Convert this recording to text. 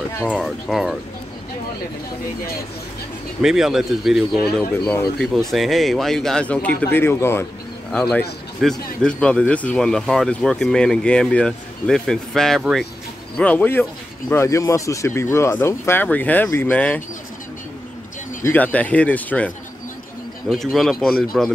Hard, hard. Maybe I'll let this video go a little bit longer. People are saying, hey, why you guys don't keep the video going? I was like, this brother, this is one of the hardest working men in Gambia, lifting fabric. Bro, your muscles should be real. Those fabric heavy, man. You got that hidden strength. Don't you run up on this brother.